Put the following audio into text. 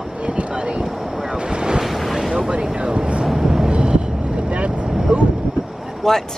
Anybody where I was going tonight. Nobody knows. That's, ooh. What?